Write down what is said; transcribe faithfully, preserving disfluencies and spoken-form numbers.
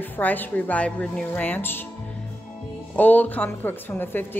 Refresh, Revive, Renew Ranch. Old comic books from the fifties.